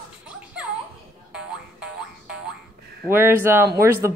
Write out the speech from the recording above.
Where's the